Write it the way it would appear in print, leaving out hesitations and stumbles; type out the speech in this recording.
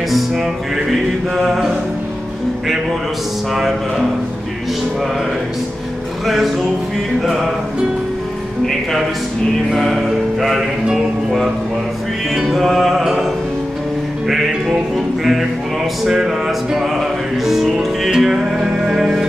Atenção, querida, embora eu saiba que estás resolvida, em cada esquina cai um pouco a tua vida. Em pouco tempo não serás mais o que és.